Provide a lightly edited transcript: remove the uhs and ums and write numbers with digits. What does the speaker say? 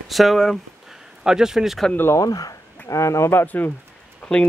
So I just finished cutting the lawn and I'm about to clean.